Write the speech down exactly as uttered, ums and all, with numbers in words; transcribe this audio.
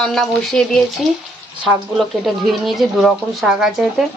রান্না বসিয়ে দিয়েছি, শাকগুলো কেটে ধুয়ে নিয়েছি, দু রকম শাক আছে এতে।